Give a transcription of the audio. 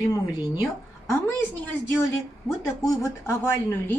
Прямую линию, а мы из нее сделали вот такую вот овальную линию.